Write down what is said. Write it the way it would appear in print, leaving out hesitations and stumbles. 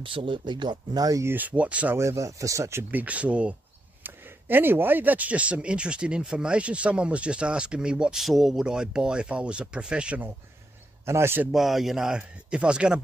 Absolutely got no use whatsoever for such a big saw. Anyway, that's just some interesting information. Someone was just asking me what saw would I buy if I was a professional. And I said, well, you know, if I was going to